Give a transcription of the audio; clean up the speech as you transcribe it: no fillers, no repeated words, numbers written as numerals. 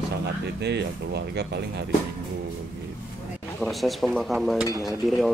Saat ini ya keluarga paling hari Minggu gitu. Proses pemakaman dihadiri.